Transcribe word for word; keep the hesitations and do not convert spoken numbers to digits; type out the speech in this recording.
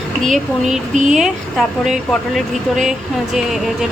দিয়ে পনির দিয়ে তারপরে ওই পটলের ভিতরে যে যেটা।